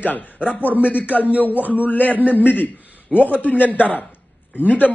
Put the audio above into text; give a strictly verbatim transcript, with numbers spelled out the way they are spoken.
Rapport médical ñëw wax lu leer ne midi, waxatuñ leen dara, ñu dem.